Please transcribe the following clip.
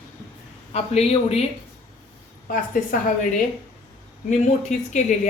आपली एवढी 5 ते 6 वेळे मी मोठीच केलेली.